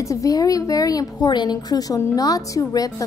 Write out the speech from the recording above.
It's very, very important and crucial not to rip the